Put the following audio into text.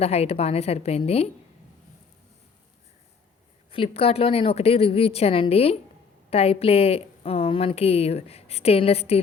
Height బాగానే సరిపోయింది. ఫ్లిప్కార్ట్లో నేను ఒకటి రివ్యూ ఇచ్చానండి. ట్రైప్లే మనకి స్టెయిన్లెస్ స్టీల్.